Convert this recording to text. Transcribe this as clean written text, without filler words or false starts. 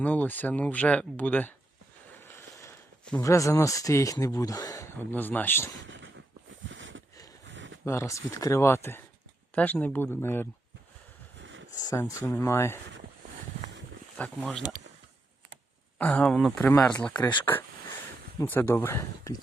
Гнулося, ну вже буде. Ну, вже заносити я їх не буду, однозначно. Зараз відкривати теж не буду, мабуть. Сенсу немає. Так можна. Ага, воно примерзла кришка. Ну, це добре.